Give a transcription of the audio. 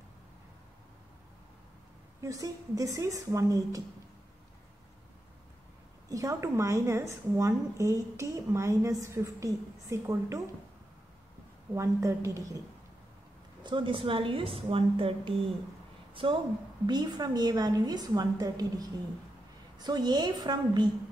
You see, this is 180. You have to minus 180 minus 50 is equal to 130 degree. So this value is 130. So B from A value is 130 degree. So A from B.